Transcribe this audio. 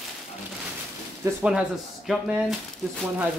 This one has a Jumpman. This one has